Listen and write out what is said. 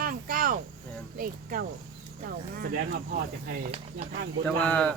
ล่างเก้า แม่น เลขเก้าเก้ามาก แสดงว่าพ่อจะให้แนวทางบน แต่ว่า